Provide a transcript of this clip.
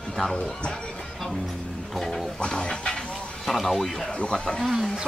板ロー、バター焼き。サラダ多いよ。よかったね。うん。